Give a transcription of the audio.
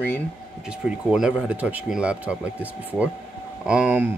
Which is pretty cool. Never had a touchscreen laptop like this before.